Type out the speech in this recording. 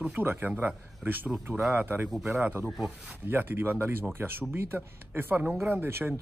Struttura che andrà ristrutturata, recuperata dopo gli atti di vandalismo che ha subita e farne un grande centro.